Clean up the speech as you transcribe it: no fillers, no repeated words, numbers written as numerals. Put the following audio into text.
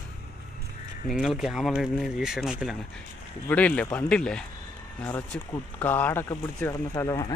നിങ്ങൾ ക്യാമറ നിരീക്ഷണത്തിലാണ്. ഇവിടെ ഇല്ലേ, പണ്ടില്ലേ നിറച്ച് കാടൊക്കെ പിടിച്ച് കിടന്ന സ്ഥലമാണ്.